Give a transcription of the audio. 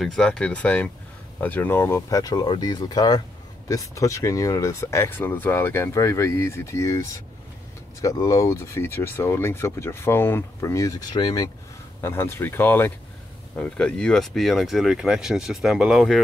Exactly the same as your normal petrol or diesel car. This touchscreen unit is excellent as well. Again, very, very easy to use. It's got loads of features, so it links up with your phone for music streaming and hands-free calling. And we've got USB and auxiliary connections just down below here.